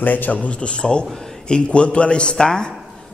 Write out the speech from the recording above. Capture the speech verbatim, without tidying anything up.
Reflete a luz do sol enquanto ela está.